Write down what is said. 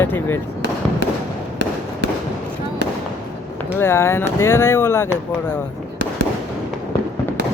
બેઠી બેઠી. એટલે આ એનો દેર આવ્યો લાગે પોડાવા.